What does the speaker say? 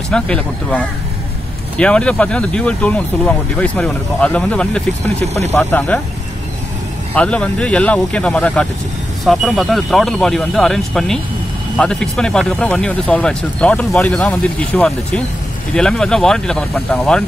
கையில் கொடுத்துருவாங்க. என் வண்டியில் பார்த்தீங்கன்னா இந்த டியூவல் டோல்னு ஒன்று சொல்லுவாங்க, ஒரு டிவைஸ் மாதிரி ஒன்று இருக்கும். அதில் வந்து வண்டியில் ஃபிக்ஸ் பண்ணி செக் பண்ணி பார்த்தாங்க. அதில் வந்து எல்லாம் ஓகேன்ற மாதிரி தான் காட்டுச்சு. ஸோ அப்புறம் பார்த்தா அந்த த்ராட்டில் பாடி வந்து அரேஞ்ச் பண்ணி அதை ஃபிக்ஸ் பண்ணி பார்த்ததுக்கப்புறம் வண்டி வந்து சால்வ் ஆயிடுச்சு. த்ராட்டில் பாடியில் தான் வந்து எனக்கு இஷ்யூவாக இருந்துச்சு. இது எல்லாமே பார்த்தீங்கன்னா வாரண்டியில் கவர் பண்ணிட்டாங்க. வாரண்டி.